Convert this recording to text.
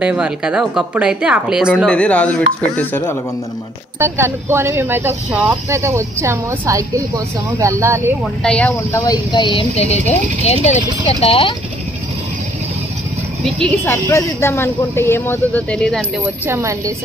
ఉండేవాళ్ళు కదా ఒకప్పుడు అయితే ఆ ప్లేస్ లో ఉండేది, రాజులు విడిచిపెట్టేశారు, అలాగ ఉందన్నమాట. కనుక్కొని మేమైతే ఒక షాప్ అయితే వచ్చాము సైకిల్ కోసము. వెళ్ళాలి, ఉంటాయా ఉండవా ఇంకా ఏం తెలియదు. ఏం లేదు బిస్కెట్ విక్కీకి సర్ప్రైజ్ ఇద్దాం అనుకుంటే ఏమవుతుందో తెలియదండి. వచ్చామండి.